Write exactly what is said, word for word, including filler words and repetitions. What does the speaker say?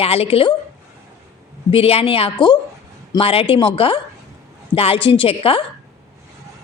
యాలకులు, బిర్యానీ ఆకు, మరాఠీ మొగ్గ, దాల్చిన చెక్క.